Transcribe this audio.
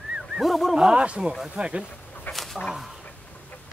Buru buru Ah, semua cuekeun. Ah.